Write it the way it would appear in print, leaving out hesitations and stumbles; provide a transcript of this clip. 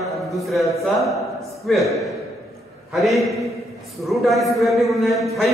दुसऱ्याचा स्क्वेअर. खाली रूट आणि स्क्वेअर निघून जाईल. 5.